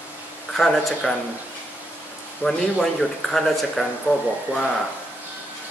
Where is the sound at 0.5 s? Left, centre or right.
Centre.